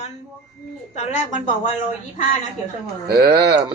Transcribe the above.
ตอนแรกมันบอกว่าโล25นะเขียวเสวย เออ